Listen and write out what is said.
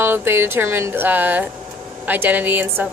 They determined identity and stuff.